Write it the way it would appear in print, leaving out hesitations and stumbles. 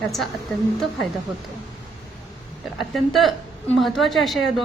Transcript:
याचा अत्यंत फायदा होतो. तर अत्यंत महत्त्वाच्या अशा या दोन.